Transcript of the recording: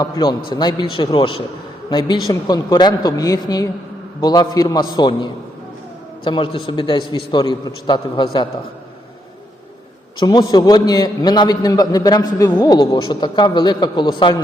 Пленці, найбільше грошей. Найбільшим конкурентом їхній була фірма Sony. Це можете собі десь в історії прочитати в газетах. Чому сьогодні ми навіть не беремо собі в голову, що така велика колосальна